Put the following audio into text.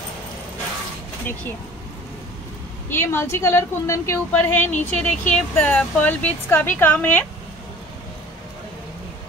देखिए ये multi colour Kundan के ऊपर है, नीचे देखिए पर्ल बीड्स का भी काम है।